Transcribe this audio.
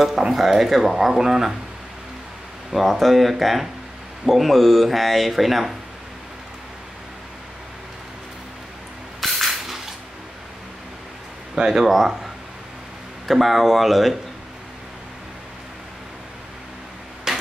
Tổng thể cái vỏ của nó nè, vỏ tới cán 42,5. Đây cái vỏ, cái bao lưỡi.